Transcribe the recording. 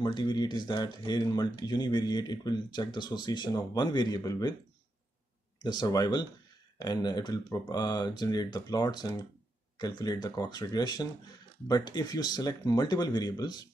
Multivariate is that here in univariate it will check the association of one variable with the survival, and it will generate the plots and calculate the Cox regression. But if you select multiple variables,